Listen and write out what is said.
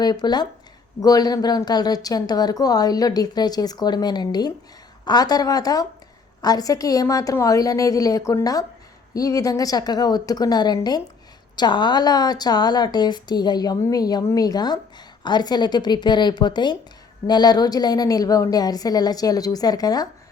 వైపులా golden brown colour వచ్చేంత వరకు ఆయిల్లో డీప్ ఫ్రై చేసుకోవడమేనండి. ఆ తర్వాత అరిసెకి ఏమాత్రం ఆయిల్ అనేది లేకుండా ఈ విధంగా చక్కగా ఒత్తుకున్నారండి. చాలా చాలా టేస్టీగా యమ్మీ యమ్మీగా అరిసెలు అయితే ప్రిపేర్ అయిపోతాయి. నెల రోజులైనా నిల్వ ఉండే అరిసెలు ఎలా చేయాలో చూశారు కదా.